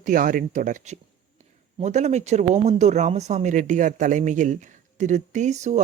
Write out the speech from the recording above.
6இன் தொடர்ச்சி. முதலமைச்சர் ஓமந்தூர் ராமசாமி ரெட்டியார் தலைமையில் திரு தி.சு.